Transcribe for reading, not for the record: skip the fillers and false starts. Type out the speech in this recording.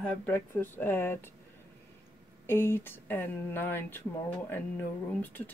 Have breakfast at 8 and 9 tomorrow and no rooms to